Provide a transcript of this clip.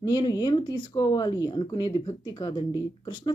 నేను ఏమి తీసుకోవాలి అనుకునేది భక్తి కాదండి. కృష్ణ.